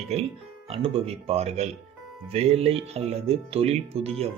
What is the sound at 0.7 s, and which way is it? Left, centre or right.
Speech, right.